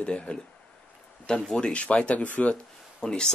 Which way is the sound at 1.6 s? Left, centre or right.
Left.